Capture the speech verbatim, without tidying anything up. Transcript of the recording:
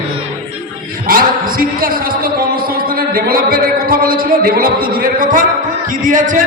আর শিক্ষা, স্বাস্থ্য, কর্মসংস্থানের ডেভেলপমেন্টের কথা বলেছিল, ডেভেলপ তো দূরের কথা, কি দিয়েছে?